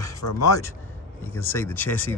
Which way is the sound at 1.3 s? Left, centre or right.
Centre.